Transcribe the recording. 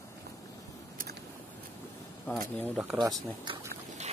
Nah, ini yang udah keras nih.